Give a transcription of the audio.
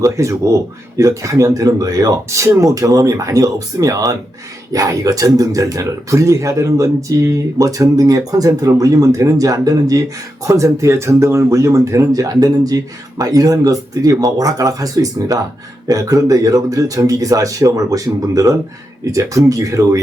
거 해주고 이렇게 하면 되는 거예요. 실무 경험이 많이 없으면 야, 이거 전등 전선을 분리해야 되는 건지, 뭐 전등에 콘센트를 물리면 되는지 안 되는지, 콘센트에 전등을 물리면 되는지 안 되는지, 막 이런 것들이 막 오락가락 할 수 있습니다. 예, 그런데 여러분들이 전기기사 시험을 보신 분들은 이제 분기회로의